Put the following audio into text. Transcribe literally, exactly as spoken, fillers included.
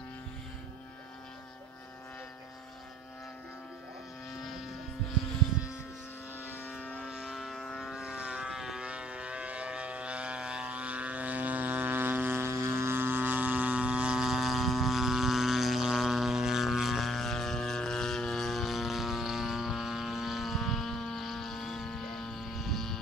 (no speech)